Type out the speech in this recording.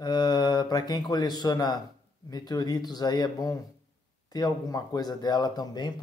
Para quem coleciona meteoritos aí é bom ter alguma coisa dela também.